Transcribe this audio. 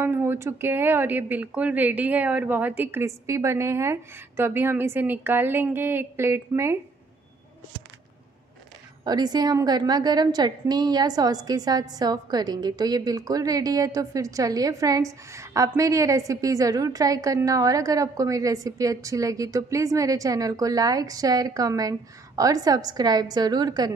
हो चुके हैं और ये बिल्कुल रेडी है और बहुत ही क्रिस्पी बने हैं। तो अभी हम इसे निकाल लेंगे एक प्लेट में और इसे हम गर्मा गर्म चटनी या सॉस के साथ सर्व करेंगे। तो ये बिल्कुल रेडी है। तो फिर चलिए फ्रेंड्स, आप मेरी ये रेसिपी ज़रूर ट्राई करना और अगर आपको मेरी रेसिपी अच्छी लगी तो प्लीज़ मेरे चैनल को like, share, comment और सब्सक्राइब ज़रूर करना।